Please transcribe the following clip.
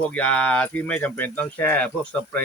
พวกยาที่ไม่จำเป็นต้องแช่พวกสเปร